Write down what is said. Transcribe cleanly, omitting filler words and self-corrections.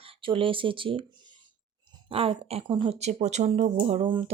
চলে এসেছি। আর এখন হচ্ছে প্রচণ্ড গরম।